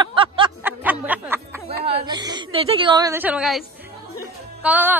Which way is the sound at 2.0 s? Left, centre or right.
Centre.